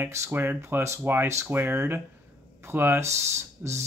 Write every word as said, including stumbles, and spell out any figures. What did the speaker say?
X squared plus y squared plus z.